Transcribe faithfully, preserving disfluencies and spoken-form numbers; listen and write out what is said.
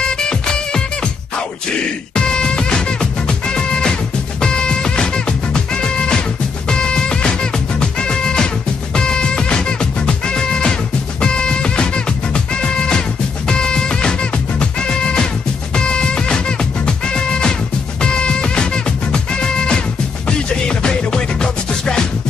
Howie T. D J Innovator when it comes to scratch.